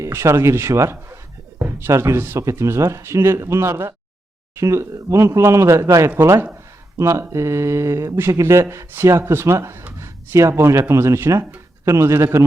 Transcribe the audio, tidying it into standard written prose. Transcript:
Şarj girişi var. Şarj girişi soketimiz var. Şimdi bunlar da, şimdi bunun kullanımı da gayet kolay. Buna bu şekilde siyah kısmı siyah boncakımızın içine, kırmızıyı da kırmızı.